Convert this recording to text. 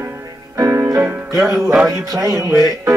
Girl, who are you playing with?